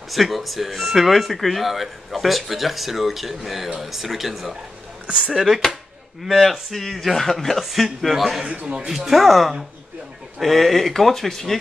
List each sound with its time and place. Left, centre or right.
0.1 s speech: centre
8.5 s a man's voice: right
8.7 s speech: centre